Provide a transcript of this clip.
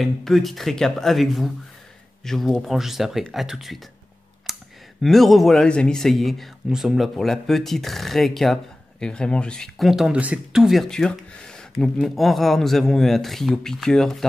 Une petite récap avec vous. Je vous reprends juste après. À tout de suite. Me revoilà les amis, ça y est, nous sommes là pour la petite récap. Et vraiment, je suis content de cette ouverture. Donc en rare, nous avons eu un Triopikeur,